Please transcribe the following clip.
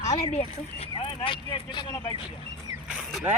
હાલે બે.